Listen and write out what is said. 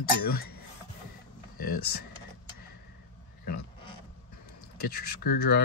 Do is you're gonna get your screwdriver.